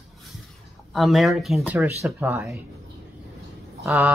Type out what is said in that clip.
American Thrift Supply.